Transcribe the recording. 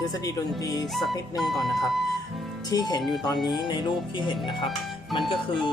ทฤษฎีดนตรีสักนิดนึงก่อนนะครับ ที่เห็นอยู่ตอนนี้ในรูปที่เห็นนะครับ มันก็คือ